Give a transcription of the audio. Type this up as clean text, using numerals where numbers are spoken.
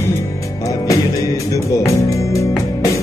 A viré de bord.